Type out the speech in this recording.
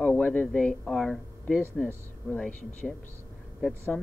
or whether they are business relationships, that some.